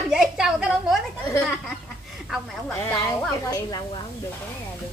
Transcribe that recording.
Vậy sao mà cái lỗ mũi? Ông này ông làm trò quá ông ơi. Làm quà không được, cái là được.